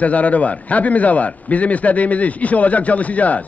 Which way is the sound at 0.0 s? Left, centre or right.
Left.